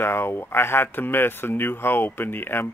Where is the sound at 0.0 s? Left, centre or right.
Left.